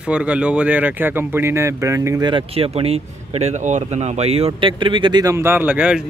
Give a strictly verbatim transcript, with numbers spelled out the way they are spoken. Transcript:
Four का लोगो दे रखा company ने, ब्रांडिंग दे रखी है अपनी कड़े और ना भाई। और ट्रैक्टर भी कदी दमदार लगा।